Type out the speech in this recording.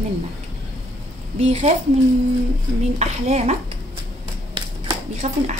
منك، بيخاف من أحلامك، بيخاف من.